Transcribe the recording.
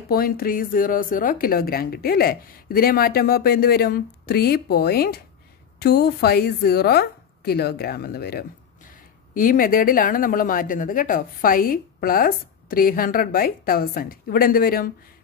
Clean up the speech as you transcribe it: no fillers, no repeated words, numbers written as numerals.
0.300 kilogram കിട്ടി അല്ലേ? ഇതിനെ മാറ്റുമ്പോൾ അപ്പോൾ എന്ത് വരും? 3.250 kilogram എന്ന് വരും. ഈ മെത്തേഡിലാണ് നമ്മൾ മാറ്റുന്നത് കേട്ടോ. 5 plus 300 by 1000. ഇവിടെ എന്ത് വരും?